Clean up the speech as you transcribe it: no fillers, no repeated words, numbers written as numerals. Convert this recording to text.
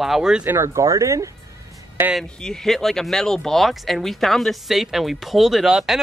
Flowers in our garden, and he hit like a metal box, and we found this safe and we pulled it up. And